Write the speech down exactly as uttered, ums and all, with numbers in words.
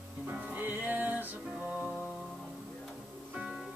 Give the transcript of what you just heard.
Invisible.